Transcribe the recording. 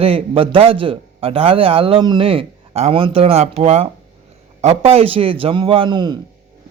બધા જ અઢારે આલમને આમંત્રણ આપવા અપાય છે જમવાનું.